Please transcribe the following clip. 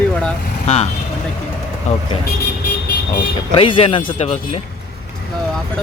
ವಡ, ಮಂಡಕ್ಕಿ. Okay okay, price ಏನು ಅನ್ಸುತ್ತೆ ಬಾಸ್ ಇಲ್ಲಿ?